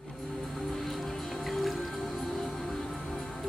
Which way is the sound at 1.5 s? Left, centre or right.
Centre.